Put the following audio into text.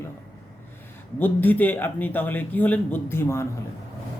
বুদ্ধিতে আপনি তাহলে কি হলেন? বুদ্ধিমান হলেন।